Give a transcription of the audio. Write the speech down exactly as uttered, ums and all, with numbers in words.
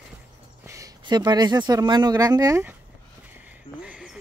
Se parece a su hermano grande, ¿eh?